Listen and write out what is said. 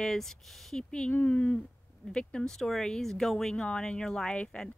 Is keeping victim stories going on in your life and